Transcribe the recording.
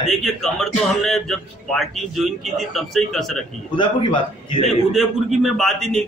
देखिए, कमर तो हमने जब पार्टी ज्वाइन की थी तब से ही कस रखी है। उदयपुर की बात की नहीं, उदयपुर की मैं बात ही नहीं।